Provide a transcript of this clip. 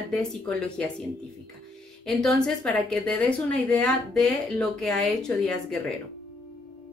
De Psicología Científica. Entonces, para que te des una idea de lo que ha hecho Díaz Guerrero.